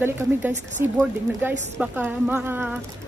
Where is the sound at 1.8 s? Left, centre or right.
Centre.